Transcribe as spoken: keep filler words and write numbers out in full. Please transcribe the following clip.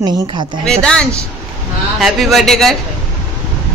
नहीं खाता है। वेदांश, हैप्पी बर्थडे कर।